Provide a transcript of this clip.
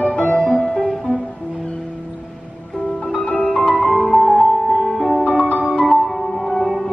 (no speech)